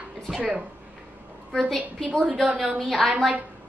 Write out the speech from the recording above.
It's true. For people who don't know me, I'm like